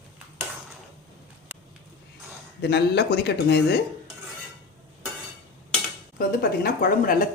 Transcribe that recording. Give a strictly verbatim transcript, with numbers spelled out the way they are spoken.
இது நல்லா கொதிக்கட்டுங்க. இது இப்போ வந்து பார்த்திங்கன்னா குழம்பு நல்லா